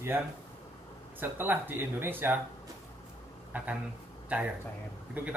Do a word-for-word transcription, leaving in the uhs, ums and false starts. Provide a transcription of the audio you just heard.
Kemudian setelah di Indonesia akan cair. Cair. Itu kita.